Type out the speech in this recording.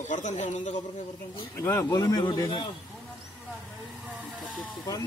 కొడతాను ఏమన్నా ఉందా కొబ్బరికాయ కొడతాను? బోల మీద కొట్టేది.